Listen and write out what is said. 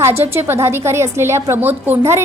भाजपचे पदाधिकारी असलेल्या प्रमोद कोंढारे.